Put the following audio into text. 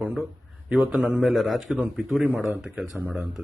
ಇವತ್ತು ನನ್ನ ಮೇಲೆ ರಾಜಕೀಯದ ಒಂದು ಪಿತೂರಿ ಮಾಡುವಂಥ ಕೆಲಸ ಮಾಡುವಂಥದ್ದು.